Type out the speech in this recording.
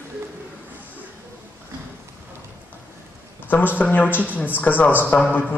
Потому что мне учительница сказала, что там будет